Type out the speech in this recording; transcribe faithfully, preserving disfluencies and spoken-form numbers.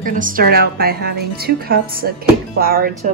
We're gonna start out by having two cups of cake flour into a